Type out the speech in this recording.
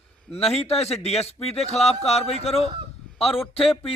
نہیں تاں اس ڈی ایس پی دے خلاف کارروائی کرو اور اوتھے۔